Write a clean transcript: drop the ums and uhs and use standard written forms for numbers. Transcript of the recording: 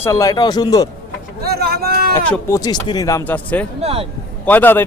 মাশাআল্লাহ, এটাও সুন্দর। 125 তিনি দাম চাচ্ছে। কয় দাঁত?